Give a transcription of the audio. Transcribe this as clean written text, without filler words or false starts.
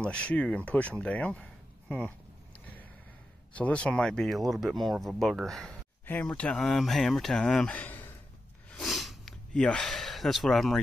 The shoe and push them down. So this one might be a little bit more of a bugger. Hammer time, hammer time. Yeah, that's what I'm